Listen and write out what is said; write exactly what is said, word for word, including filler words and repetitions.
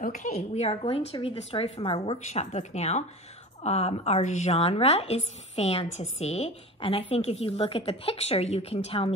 Okay, we are going to read the story from our workshop book now. Um, our genre is fantasy, and I think if you look at the picture, you can tell me.